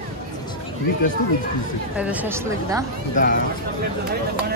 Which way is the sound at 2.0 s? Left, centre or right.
Centre.